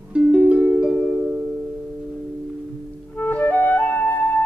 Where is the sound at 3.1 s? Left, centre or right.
Left.